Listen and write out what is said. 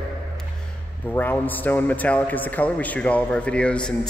Brownstone metallic is the color. We shoot all of our videos in